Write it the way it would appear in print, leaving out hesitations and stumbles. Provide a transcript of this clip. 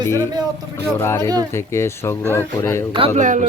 আমরা রেণু থেকে সংগ্রহ করে উৎপাদন করি।